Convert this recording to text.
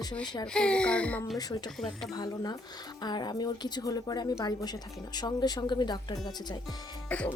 সঙ্গে শেয়ার করবো, কারণ মাম্মার শরীরটা খুব একটা ভালো না। আর আমি ওর কিছু হলে পরে আমি বাড়ি বসে থাকি না, সঙ্গে সঙ্গে আমি ডাক্তারের কাছে যাই। তো।